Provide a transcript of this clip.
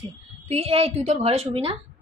তুই তোর ঘরে শুবি না?